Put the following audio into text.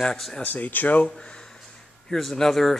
SHO. Here's another